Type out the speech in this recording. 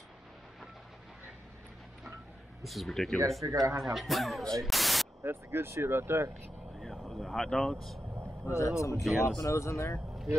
This is ridiculous. You got to figure out how to have fun here, right? That's the good shit right there. Yeah, those are hot dogs. What is that, some jalapenos in there?